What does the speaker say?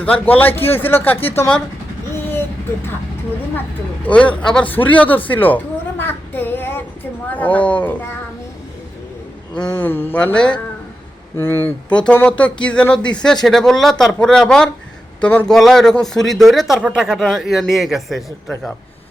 তার গলায় কি হয়েছিল কাকি তোমার? ছুরি মারছিল। ওই আবার ছুরিও ধরছিল। ছুরি মারতে ও। আমি। মানে প্রথমত কি যেন দিছে সেটা বললা, তারপরে আবার তোমার গলায় এরকম ছুরি ধরে তারপর টাকাটা নিয়ে গেছে টাকা।